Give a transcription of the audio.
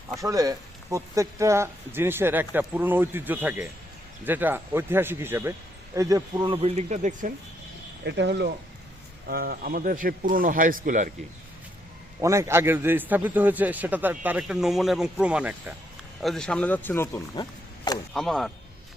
আসলে প্রত্যেকটা জিনিসের একটা পুরনো ঐতিহ্য থাকে, যেটা ঐতিহাসিক হিসেবে। এই যে পুরনো বিল্ডিংটা দেখছেন, এটা হলো আমাদের সেই পুরনো হাই স্কুল আর কি। অনেক আগের যে স্থাপিত হয়েছে, সেটা তার একটা নমুনা এবং প্রমাণ একটা। ওই যে সামনে যাচ্ছে নতুন। হ্যাঁ, আমার।